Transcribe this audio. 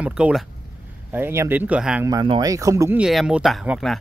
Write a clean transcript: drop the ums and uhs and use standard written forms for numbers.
Một câu là đấy, anh em đến cửa hàng mà nói không đúng như em mô tả hoặc là.